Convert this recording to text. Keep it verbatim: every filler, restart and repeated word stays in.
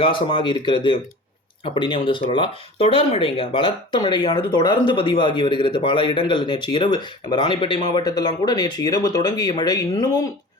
பிரகாசமாக இருக்கிறது அப்படின்னே வந்து சொல்லலாம். தொடர் மழைங்க, பலத்த மழையானது தொடர்ந்து பதிவாகி வருகிறது பல இடங்கள். நேற்று இரவு நம்ம ராணிப்பேட்டை மாவட்டத்திலாம் கூட நேற்று இரவு தொடங்கிய மழை இன்னமும்.